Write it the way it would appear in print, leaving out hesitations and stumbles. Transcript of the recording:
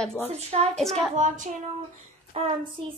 Vlog. Subscribe to my vlog channel.